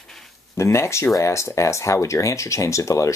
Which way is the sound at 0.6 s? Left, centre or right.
Left.